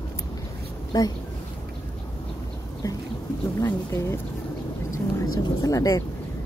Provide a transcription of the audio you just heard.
Đây. Đây, đúng là những cái hoa trông nó rất là đẹp.